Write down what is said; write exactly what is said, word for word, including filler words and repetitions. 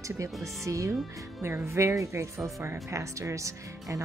To be able to see you. We are very grateful for our pastors and